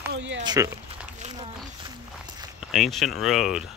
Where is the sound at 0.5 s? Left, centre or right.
Centre.